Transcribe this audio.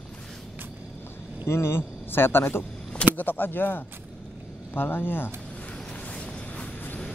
Ini setan itu digetok aja palanya.